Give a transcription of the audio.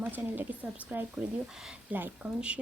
আমার চ্যানেলটাকে সাবস্ক্রাইব করে দিও, like, comment, share.